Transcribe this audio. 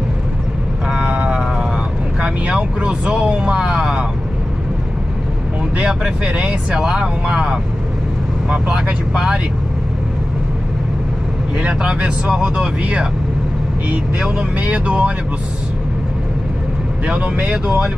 Um caminhão cruzou um dê a preferência lá, uma placa de pare, e ele atravessou a rodovia e deu no meio do ônibus. Deu no meio do ônibus.